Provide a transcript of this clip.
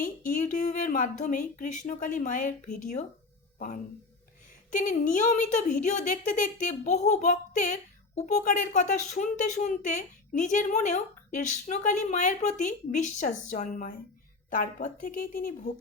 ইউটিউবের মাধ্যমেই কৃষ্ণকালী মায়ের ভিডিও পান। তিনি নিয়মিত ভিডিও দেখতে দেখতে বহু ভক্তের উপকারের কথা শুনতে শুনতে নিজের মনেও কৃষ্ণকালী মায়ের প্রতি বিশ্বাস জন্মায়। তারপর থেকেই তিনি।